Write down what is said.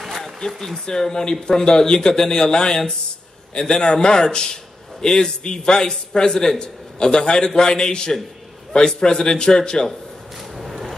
Gifting ceremony from the Yinka Dene Alliance, and then our march is the Vice President of the Haida Gwaii Nation, Vice President Churchill.